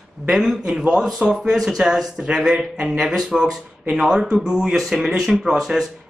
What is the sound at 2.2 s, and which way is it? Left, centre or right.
Speech, right.